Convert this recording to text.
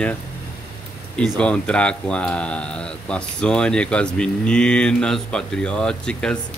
Encontrar com a Sônia, com as meninas patrióticas.